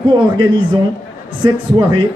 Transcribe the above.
Co-organisons cette soirée.